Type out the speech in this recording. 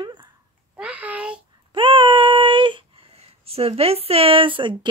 Bye. Bye. So this is a